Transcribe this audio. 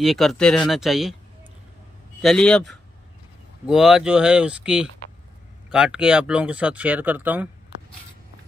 ये करते रहना चाहिए। चलिए अब गुआवा जो है उसकी काट के आप लोगों के साथ शेयर करता हूँ।